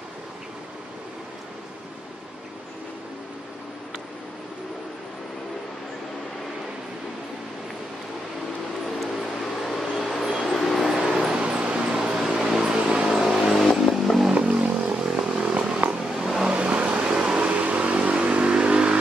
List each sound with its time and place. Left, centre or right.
9.0 s vehicle: centre
10.8 s vehicle: centre
11.3 s vehicle: right
13.8 s vehicle: centre
14.3 s a sound: right
15.0 s vehicle: centre
15.8 s a sound: right
16.2 s vehicle: centre
16.4 s vehicle: right